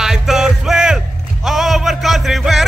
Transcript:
Fighters will over country where.